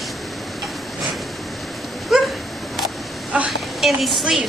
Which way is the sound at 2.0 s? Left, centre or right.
Centre.